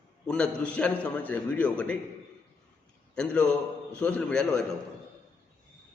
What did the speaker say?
ఉన్న దృశ్యానికి సంబంధించిన వీడియో ఒకటి ఇందులో సోషల్ మీడియాలో వైరల్ అవుతుంది.